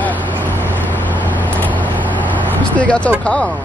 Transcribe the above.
You still got your car on.